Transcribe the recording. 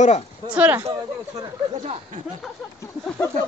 छोरा। छोरा।